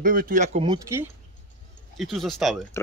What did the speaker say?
Były tu jako mutki i tu zostały.